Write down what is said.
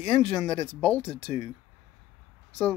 Engine that it's bolted to. So